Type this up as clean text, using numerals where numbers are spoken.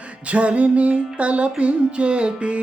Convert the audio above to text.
ఝరిని తలపించేటి.